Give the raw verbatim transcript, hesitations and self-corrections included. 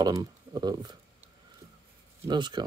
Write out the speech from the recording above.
Bottom of nose cone.